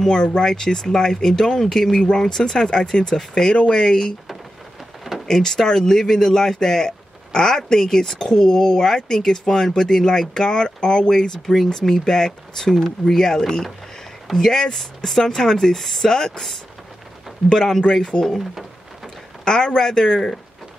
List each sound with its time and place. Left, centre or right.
0.2 s speech: left
5.3 s speech: centre
17.5 s speech: left
18.4 s speech: centre
19.4 s speech: left